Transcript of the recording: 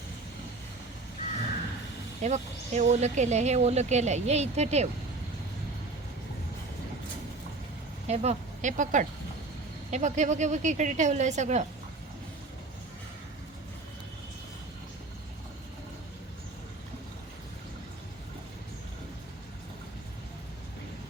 हे बघ, हे ओलं केलंय, हे ओलं केलंय. ये इथे ठेव. हे बघ, हे पकड. हे बघ, हे बघ, हे बघ, इकडे ठेवलंय सगळं.